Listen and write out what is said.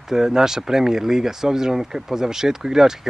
naša Premier Liga, s obzirom po završetku igračke